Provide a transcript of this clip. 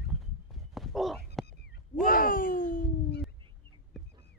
Oh. Whoa!